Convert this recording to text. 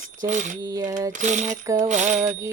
ಆಶ್ಚರ್ಯಜನಕವಾಗಿ.